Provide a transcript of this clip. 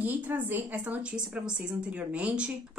Trazer esta notícia para vocês anteriormente.